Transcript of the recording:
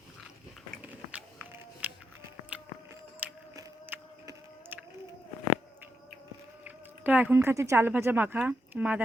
তো এখন খাচ্ছি চাল ভাজা মাখা। মা।